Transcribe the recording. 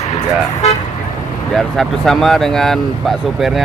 Juga biar satu sama dengan Pak sopirnya.